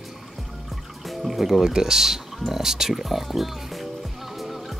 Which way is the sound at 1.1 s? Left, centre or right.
Centre.